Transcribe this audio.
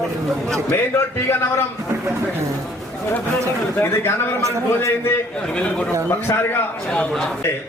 Main road P Gannavaram. ఇది గన్నవరం మనకు close అయింది ఒకసారిగా.